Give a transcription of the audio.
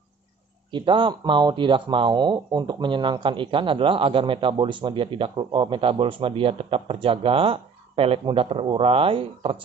Kita mau tidak mau untuk menyenangkan ikan adalah agar metabolisme dia tetap terjaga, pelet mudah terurai,